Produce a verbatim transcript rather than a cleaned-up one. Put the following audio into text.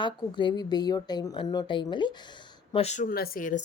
ಸಾಕು gravy ಬೇಯೋ time ಅನ್ನೋ ಟೈಮಲ್ಲಿ ಮಶ್ರೂಮ್ನ ಸೇರಿಸ್.